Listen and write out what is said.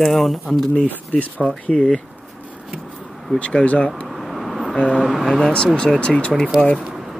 Down underneath this part here, which goes up, and that's also a T25.